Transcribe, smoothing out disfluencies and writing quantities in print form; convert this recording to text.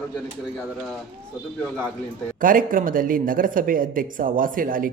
ಸಾರ್ವಜನಿಕರಿಗೆ ಅದರ ಸದುಪಯೋಗ ಆಗಲಿ ಅಂತ. ಕಾರ್ಯಕ್ರಮದಲ್ಲಿ ನಗರಸಭೆ ಅಧ್ಯಕ್ಷ ವಾಸಿಲ್ ಅಲಿ.